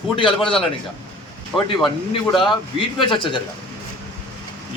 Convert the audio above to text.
పూర్తి కలపలేదని ఇంకా. కాబట్టి ఇవన్నీ కూడా వీటి మీద చర్చ జరగాలి.